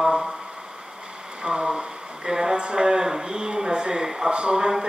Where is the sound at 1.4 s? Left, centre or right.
Right.